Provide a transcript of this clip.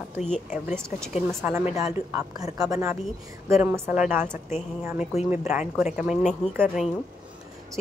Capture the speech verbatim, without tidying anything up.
तो ये एवरेस्ट का चिकन मसाला मैं डाल रही हूँ। आप घर का बना भी गरम मसाला डाल सकते हैं, यहाँ मैं कोई मैं ब्रांड को रेकमेंड नहीं कर रही हूँ।